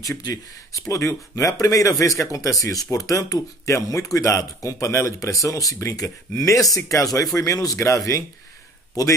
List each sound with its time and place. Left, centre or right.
0.2 s speech: left